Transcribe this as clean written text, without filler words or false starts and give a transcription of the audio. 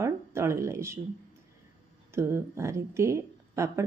તળી લઈશું. તો આ રીતે પાપડ.